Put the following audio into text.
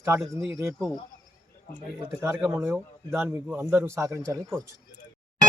Start అవుతుంది. రేపు కార్యక్రమం ఉన్నాయో దాన్ని మీకు అందరూ సహకరించాలని కోరుచున్నాను.